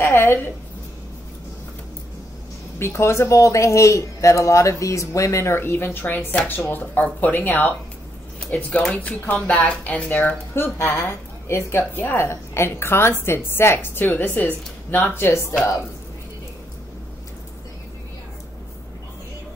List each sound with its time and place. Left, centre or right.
0.0 s a woman's voice: left
2.8 s speech: left
10.5 s speech: left
11.9 s a woman's voice: left